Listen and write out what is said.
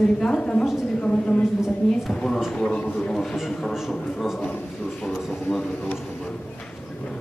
Ребята, можете ли кого-то, может быть, отметить? Футбольная школа работает у нас очень хорошо, прекрасно. Все условия созданы для того, чтобы